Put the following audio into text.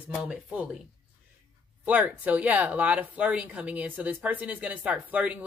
Moment fully. Flirt. So yeah, a lot of flirting coming in. So this person is going to start flirting.